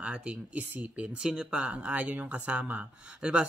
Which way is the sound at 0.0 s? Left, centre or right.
Centre.